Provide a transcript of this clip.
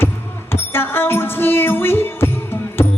จะเอาชีวิต